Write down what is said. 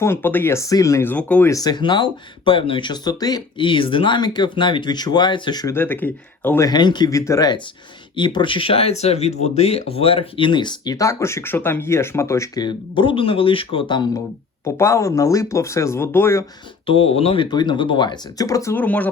Подає сильний звуковий сигнал певної частоти, і з динаміків навіть відчувається, що йде такий легенький вітерець. І прочищається від води вверх і низ. І також, якщо там є шматочки бруду невеличкого, там попало, налипло все з водою, то воно відповідно вибивається. Цю процедуру можна